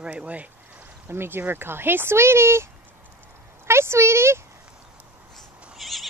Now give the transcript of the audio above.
Right way. Let me give her a call. Hey, sweetie. Hi, sweetie.